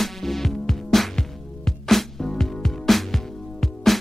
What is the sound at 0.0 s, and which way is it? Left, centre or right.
Music, centre.